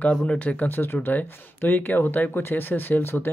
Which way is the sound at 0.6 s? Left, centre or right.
Left.